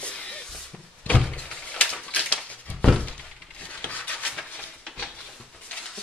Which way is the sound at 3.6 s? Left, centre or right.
Left.